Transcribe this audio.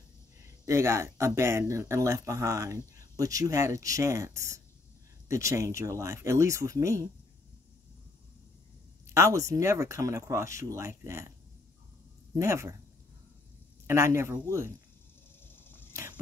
They got abandoned and left behind. But you had a chance to change your life. At least with me. I was never coming across you like that. Never. And I never would.